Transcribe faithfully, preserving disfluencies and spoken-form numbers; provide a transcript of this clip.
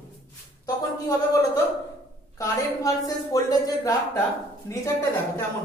তখন কি হবে বলতো? কারেন্ট ভার্সেস ভোল্টেজের গ্রাফটা, নেচারটা দেখো কেমন।